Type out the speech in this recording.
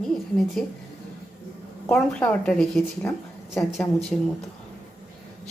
এখানে যে কর্নফ্লাওয়ারটা রেখেছিলাম 4 চামচের মতো।